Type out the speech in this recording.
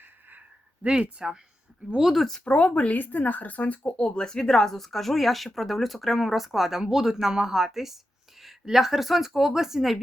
Дивіться, будуть спроби лізти на Херсонську область. Відразу скажу, я ще продивлюсь окремим розкладом. Будуть намагатись. Для Херсонської області найбільш.